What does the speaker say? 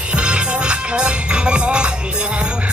Come, come on, let me go.